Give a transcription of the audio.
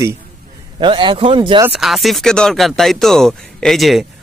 এখন জাস্ট আসিফকে দরকার, তাই তো? এই যে।